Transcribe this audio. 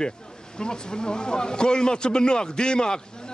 كل ما تصب النو هاك ديما هاك.